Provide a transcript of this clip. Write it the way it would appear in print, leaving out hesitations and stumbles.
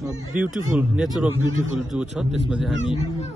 Beautiful nature of beautiful जो छ, त्यसमा चाहिँ हामी।